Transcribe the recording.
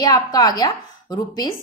ये आपका आ गया रुपीज।